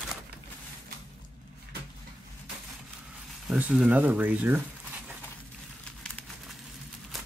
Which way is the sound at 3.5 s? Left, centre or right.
Centre.